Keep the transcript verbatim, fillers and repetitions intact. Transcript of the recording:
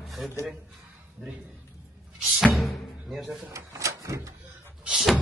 Drie, drie. Neerzetten. Vier.